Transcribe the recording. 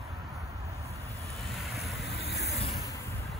(no speech)